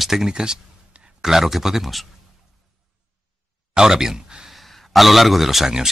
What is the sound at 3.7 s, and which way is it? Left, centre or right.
Speech, centre.